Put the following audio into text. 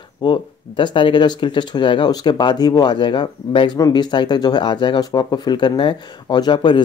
वो 10 तारीख का जब स्किल टेस्ट हो जाएगा उसके बाद ही वो आ जाएगा, मैक्सिमम 20 तारीख तक जो है आ जाएगा, उसको आपको फिल करना है। और जो आपको